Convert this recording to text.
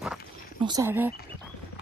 No se ve.